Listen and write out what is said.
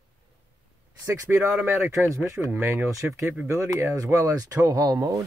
6-speed automatic transmission with manual shift capability as well as tow haul mode.